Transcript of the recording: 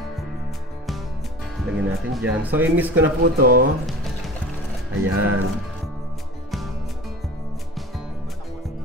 Lagyan natin dyan. So, i-mix ko na po to. Ayan.